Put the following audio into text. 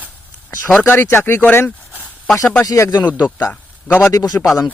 সরকারি চাকরি করেন, পাশাপাশি একজন উদ্যোক্তা, গবাদি পশু পালন।